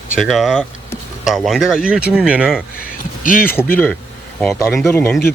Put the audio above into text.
제가 왕대가 익을 쯤이면은 이 소비를 다른 데로.